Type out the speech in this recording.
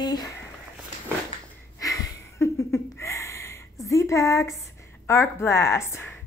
Z-Packs Arc Blast.